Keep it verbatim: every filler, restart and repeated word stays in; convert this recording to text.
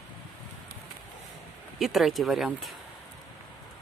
І третій варіант.